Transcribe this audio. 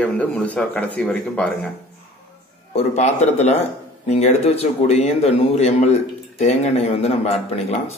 வந்து முழுசாக கடைசி வரைக்கும் பாருங்கள். ஒரு பாத்திரத்தில் நீங்கள் எடுத்து வச்சக்கூடிய இந்த 100 ml தேங்காய் எண்ணெய் வந்து நம்ம ஆட் பண்ணிக்கலாம்.